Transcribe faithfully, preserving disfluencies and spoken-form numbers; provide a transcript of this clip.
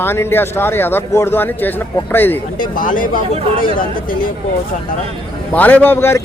Pan India star ఎదగకూడదు అని చేసిన కుట్ర ఇది. అంటే బాలయ్య బాబు కూడా ఇదంతా తెలియకపోవచ్చు అంటారా? బాలయ్యబాబు గారికి.